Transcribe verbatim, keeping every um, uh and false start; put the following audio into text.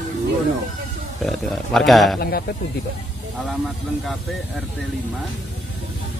Yuwono. Warga. Lengkapnya pundi, Pak? Alamat lengkapnya R T lima.